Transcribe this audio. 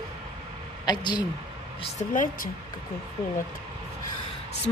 Один. Представляете, какой холод?